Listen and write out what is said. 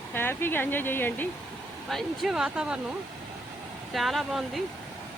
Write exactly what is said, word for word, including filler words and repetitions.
హ్యాపీగా ఎంజాయ్ చేయండి. మంచి వాతావరణం, చాలా బాగుంది.